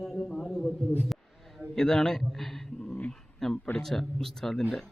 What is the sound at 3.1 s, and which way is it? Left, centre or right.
Dog, centre.